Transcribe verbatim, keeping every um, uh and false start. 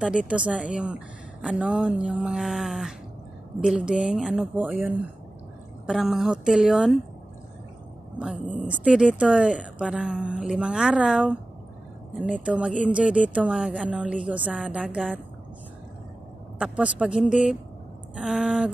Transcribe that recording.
Dito sa yung ano, yung mga building, ano po yun, parang mga hotel yon. Mag-stay dito parang limang araw. Nito mag-enjoy dito, mag ano, ligo sa dagat. Tapos pag hindi uh,